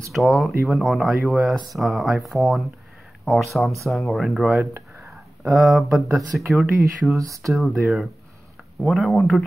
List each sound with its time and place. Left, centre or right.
0.1 s speech: centre
4.7 s a sound: right
5.1 s speech: centre